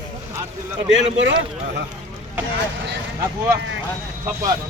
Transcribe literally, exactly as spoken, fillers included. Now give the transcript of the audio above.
બે નંબર હો. નાખો છપ્પન.